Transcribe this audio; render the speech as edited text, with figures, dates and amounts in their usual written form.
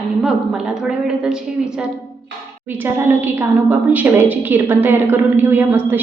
आणि मग मला थोड्या वेळातच हे विचार आलं की का नको आपण शेवयाची खीर पण तयार करून घेऊया मस्त.